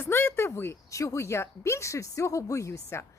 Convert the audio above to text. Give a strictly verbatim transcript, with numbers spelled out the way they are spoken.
Знаєте ви, чого я більше всього боюся?